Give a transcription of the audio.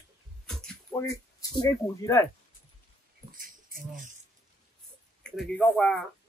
Ôi, cái củ gì đây? Cái này cái gốc à.